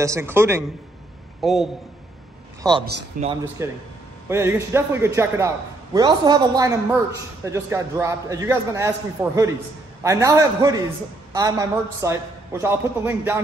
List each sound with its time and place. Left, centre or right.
0.0 s a man's voice: centre
2.6 s a man's voice: centre
3.1 s speech: right
3.6 s a man's voice: centre